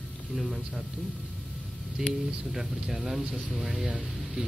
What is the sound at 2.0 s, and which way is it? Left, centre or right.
Speech, centre.